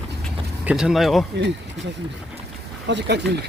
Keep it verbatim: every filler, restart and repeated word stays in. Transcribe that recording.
괜찮나요? 예, 괜찮습니다. 아직까지.